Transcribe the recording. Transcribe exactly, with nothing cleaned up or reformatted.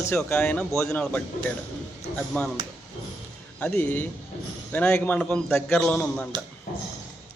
ఒక ఆయన భోజనాలు పట్టాడు అభిమానంతో. అది వినాయక మండపం దగ్గరలోనే ఉందంట.